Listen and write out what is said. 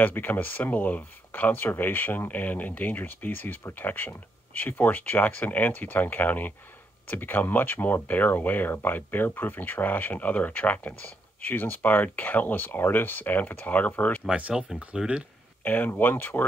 Has become a symbol of conservation and endangered species protection. She forced Jackson and Teton County to become much more bear aware by bear-proofing trash and other attractants. She's inspired countless artists and photographers, myself included, and one tourist.